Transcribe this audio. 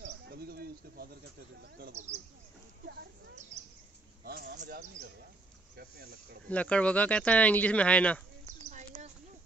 कभी कभी उसके फादर कहते थे लक्कड़ बग्गे। हाँ हाँ, मजाक नहीं कर रहा, कहते हैं लक्कड़। लकड़बग्घा कहते हैं इंग्लिश में है ना।